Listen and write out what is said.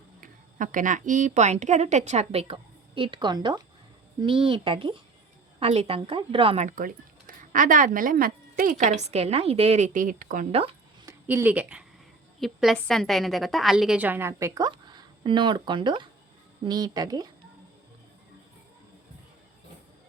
ಓಕೆನಾ? ಈ ಪಾಯಿಂಟ್ಗೆ ಅದು ಟಚ್ ಆಗಬೇಕು. ಇಟ್ಕೊಂಡು ನೀಟಾಗಿ ಅಲ್ಲಿ ತನಕ ಡ್ರಾ ಮಾಡ್ಕೊಳ್ಳಿ. ಅದಾದಮೇಲೆ ಮತ್ತೆ ಈ ಕರ್ವ್ ಸ್ಕೇಲ್ನ ಇದೇ ರೀತಿ ಇಟ್ಕೊಂಡು ಇಲ್ಲಿಗೆ ಈ ಪ್ಲಸ್ ಅಂತ ಏನಿದೆ ಗೊತ್ತಾ, ಅಲ್ಲಿಗೆ ಜಾಯ್ನ್ ಆಗಬೇಕು. ನೋಡಿಕೊಂಡು ನೀಟಾಗಿ.